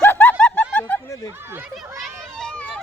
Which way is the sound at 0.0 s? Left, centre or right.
Left.